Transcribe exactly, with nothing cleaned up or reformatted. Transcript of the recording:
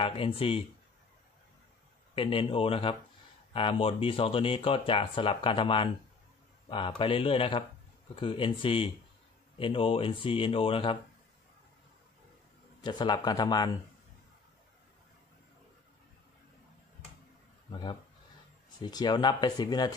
าก เอ็น ซี เป็น เอ็น โอ นะครับโหมด บี สอง ตัวนี้ก็จะสลับการทำงาน ไปเรื่อยๆนะครับ ก็คือ เอ็น ซี เอ็น โอ เอ็น ซี เอ็น โอ นะครับ จะสลับการทำงาน นะครับ สีเขียวนับไป สิบ วินาที